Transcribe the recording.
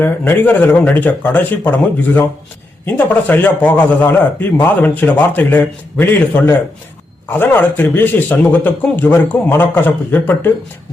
நடிகர் திலகம் நடித்த கடைசி படமும் இதுதான். இந்த படம் சரியா போகாததால பி மாதவன் சில வார்த்தைகளை வெளியில சொல்ல, அதனால திரு வி.சி. சண்முகத்துக்கும் இவருக்கும் மனக்கசப்பு ஏற்பட்டு.